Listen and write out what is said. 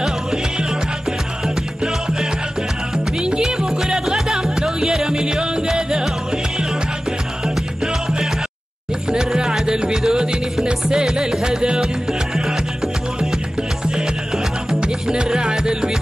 بنجيبوا كرة قدم لو جرى مليون قدم. نحن الرعد البدودي، نحن السيل الهدم، نحن الرعد.